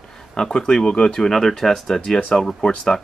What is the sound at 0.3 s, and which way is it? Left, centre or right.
Speech, centre.